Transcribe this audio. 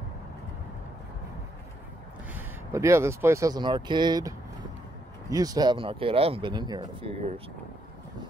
But yeah, this place has an arcade. Used to have an arcade. I haven't been in here in a few years.